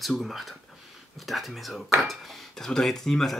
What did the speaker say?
Zugemacht habe. Ich dachte mir so, oh Gott, das wird doch jetzt niemals.